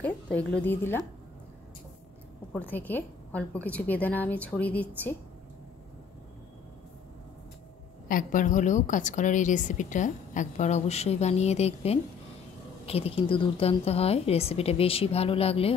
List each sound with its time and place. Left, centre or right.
0.0 s a woman's voice: centre
2.5 s a woman's voice: centre
8.1 s a woman's voice: left